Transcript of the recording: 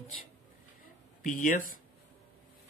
PS.